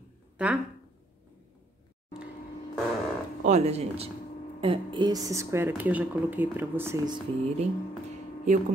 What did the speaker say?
tá? Olha, gente, esse square aqui eu já coloquei pra vocês verem. Eu